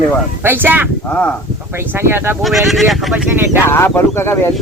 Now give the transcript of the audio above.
લેવા. પૈસા? હા. પૈસાની હતા બહુ વેલ્યુ, ખબર છે ને? હા, ભલું કાકા, વેલ્યુ.